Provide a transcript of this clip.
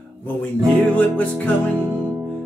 Well, we knew it was coming.